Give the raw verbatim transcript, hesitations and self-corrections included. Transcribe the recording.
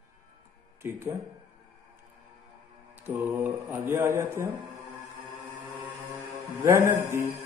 ठीक है, तो आगे आ जाते हैं। Venerdì।